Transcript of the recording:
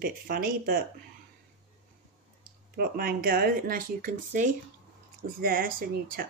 Bit funny, but Blockman Go, and as you can see, it's there, so you tap